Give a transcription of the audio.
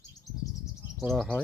করা হয়।